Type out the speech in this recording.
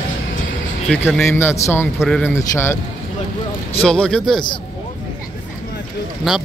If you can name that song, put it in the chat. So look at this. Not